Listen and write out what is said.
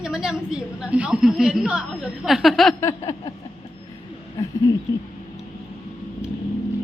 อย่ามาแนมสีมันนะเอ้าเห็นเนาะเอาเถอะ